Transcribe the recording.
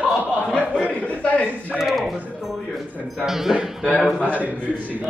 我以为你是三人行。因为我们是多元成家，对，我们还不是情侣。